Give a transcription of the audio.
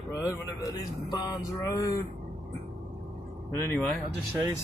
Road, whatever that is, Barnes Road. But anyway, I'll just show you.